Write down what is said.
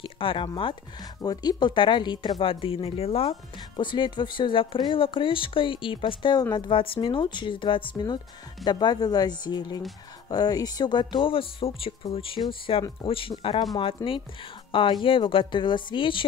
Аромат. Вот, и 1,5 литра воды налила. После этого все закрыла крышкой и поставила на 20 минут. Через 20 минут добавила зелень. И все готово. Супчик получился очень ароматный. Я его готовила с вечера.